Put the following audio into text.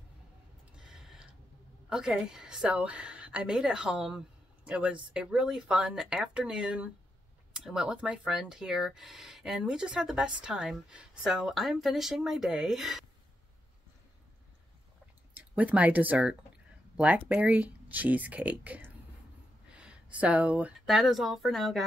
Okay, so I made it home. It was a really fun afternoon. I went with my friend here and we just had the best time. So I'm finishing my day with my dessert, blackberry cheesecake. So that is all for now, guys.